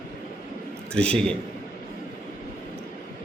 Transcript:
ಕೃಷಿಗೆ.